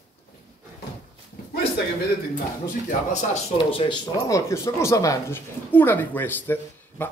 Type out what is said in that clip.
Questa che vedete in mano si chiama sassola o sessola. Allora ho chiesto cosa mangi? Una di queste. Ma